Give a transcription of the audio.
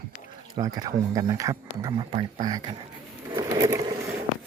ลอยกระทงกันนะครับผมก็มาปล่อยปลากัน